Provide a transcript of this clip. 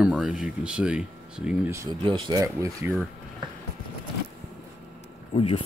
As you can see. So you can just adjust that with your